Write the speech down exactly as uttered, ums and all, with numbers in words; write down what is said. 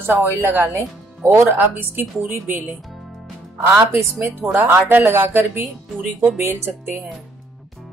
सा ऑयल लगा लें और अब इसकी पूरी बेलें। आप इसमें थोड़ा आटा लगाकर भी पूरी को बेल सकते हैं।